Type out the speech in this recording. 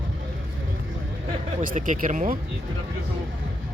Ось таке кермо.